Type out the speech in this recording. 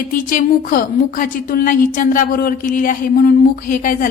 तिचे मुख, मुखाची तुलना ही चंद्राबरोबर केलेली आहे, म्हणून मुख हे काय झालं?